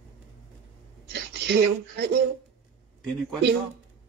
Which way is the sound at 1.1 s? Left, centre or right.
Right.